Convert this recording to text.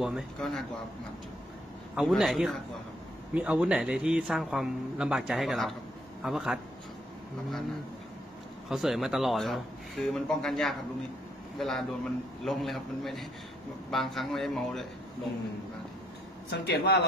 วไหม ก็น่ากลัวครับหมัดชุด อาวุธไหนที่ น่ากลัวครับ มีอาวุธไหนเลยที่สร้างความลำบากใจให้กับเรา อัปเปอร์คัต ครับอัปเปอร์คัตน่ากลัว เขาเสยมาตลอดเลยเนาะ คือมันป้องกันยากครับลูกนี้ เวลาโดนมันลงเลยครับ มันไม่ได้บางครั้งไม่ได้เมาเลยลงเลยบางที สังเกตว่าเรา